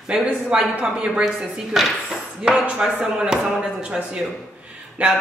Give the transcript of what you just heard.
Maybe this is why you pumping your brakes in secrets. You don't trust someone or someone doesn't trust you. Now,